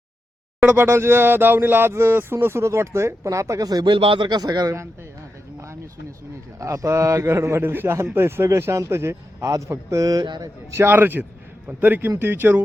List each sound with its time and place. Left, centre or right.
0.6 s speech: centre
0.9 s speech: right
4.3 s a man's voice: right
5.5 s a sound: right
6.6 s a man's voice: right
10.4 s a man's voice: right